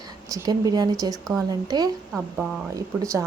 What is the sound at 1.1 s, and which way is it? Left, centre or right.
Speech, centre.